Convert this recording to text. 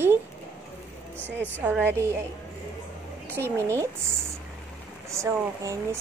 So it's already 3 minutes. So can you